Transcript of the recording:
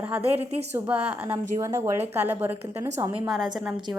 ಅದೇ ರೀತಿ ಶುಭ ನಮ್ಮ ಜೀವನದಾಗ ಒಳ್ಳೆ ಕಾಲ ಬರೋಕ್ಕಿಂತನೂ ಸ್ವಾಮಿ ಮಹಾರಾಜರು ನಮ್ಮ ಜೀವನ.